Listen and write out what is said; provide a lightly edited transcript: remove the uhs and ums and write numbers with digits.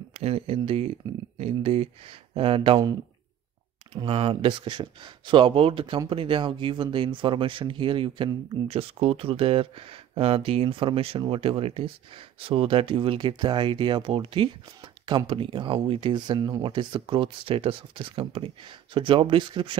in the down discussion. So about the company, they have given the information here. You can just go through their the information, whatever it is, so that you will get the idea about the company, how it is and what is the growth status of this company. So job description.